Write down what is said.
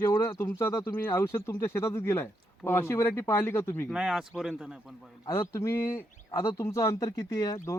जेवढं तुमचं आता तुम्ही आयुष्य तुमच्या शेतातच गेलाय, पण अशी व्हरायटी पाहिली का तुम्ही? नाही, आजपर्यंत नाही पण पाहिली. आता तुमचं अंतर किती आहे? दोन.